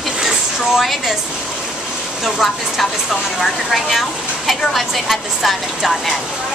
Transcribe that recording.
Can destroy this, the roughest, toughest foam on the market right now. Head to our website at thesun.net.